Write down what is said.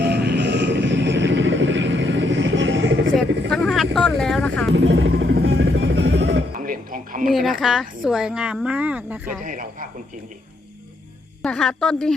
เสร็จทั้ง5ต้นแล้วนะคะ สามเหลี่ยมทองคำ นี่นะคะ สวยงามมากนะคะ และจะให้เราฆ่าคนจีนอีก นะคะ ต้นที่